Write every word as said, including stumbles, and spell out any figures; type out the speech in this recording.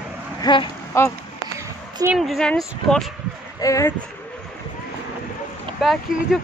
Heh, al. Team düzenli spor. Evet. Belki video.